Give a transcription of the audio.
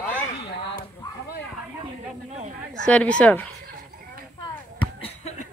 Service.